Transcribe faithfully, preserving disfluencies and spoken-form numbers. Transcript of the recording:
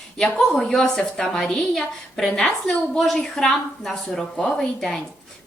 Якого Йосиф та Марія принесли у Божий храм на сороковий день.